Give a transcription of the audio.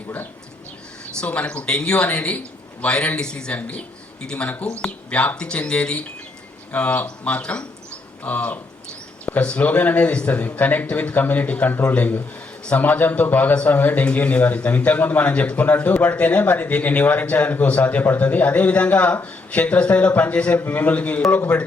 కూడా. సో మనకు డెంగ్యూ అనేది వైరల్ డిసీజ్ అండి. ఇది మనకు వ్యాప్తి చెందేది మాత్రం ఒక స్లోగన్ అనేది ఇస్తుంది, connect with community control dengue. సమాజంతో భాగస్వామ్యమే డెంగ్యూ నివారిస్తాం. ఇంతకుముందు మనం చెప్పుకున్నట్టు పడితేనే మరి దీన్ని నివారించడానికి సాధ్యపడుతుంది. అదేవిధంగా క్షేత్రస్థాయిలో పనిచేసే మిమ్మల్ని.